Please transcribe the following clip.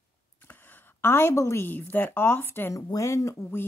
I believe that often when we